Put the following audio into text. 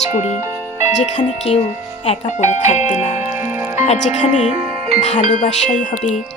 করি যেখানে কেউ একা পড়ে থাকবে না, আর যেখানে ভালোবাসাই হবে।